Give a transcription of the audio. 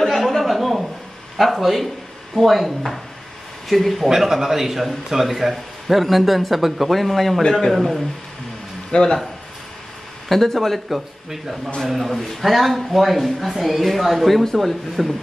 Wala, walang ano. Ah, coin? Coin. Should be coin. Meron ka ba, Kalation? Sa ka? Meron, nandun sa bag ko. Kunin mo nga yung wallet ko. Meron, meron. Wala. Nandun sa wallet ko. Wait lang, baka meron ako dito. Kailangan coin. Kasi yun yung ano. Kunin mo sa wallet sa bag.